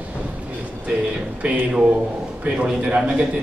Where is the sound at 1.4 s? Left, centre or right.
Right.